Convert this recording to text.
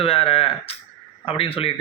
வேறு அப்படின்னு சொல்லிட்டு.